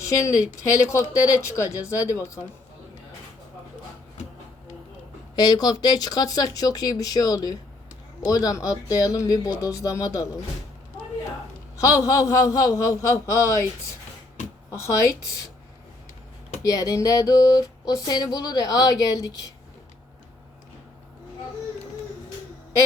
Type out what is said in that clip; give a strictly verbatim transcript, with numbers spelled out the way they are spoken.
Şimdi helikoptere çıkacağız. Hadi bakalım. Helikoptere çıkartsak çok iyi bir şey oluyor. Oradan atlayalım, bir bodozlama dalalım. Hav hav hav hav hav hav hayt. Hayt. Yerinde dur. O seni bulur ya. Aa, geldik.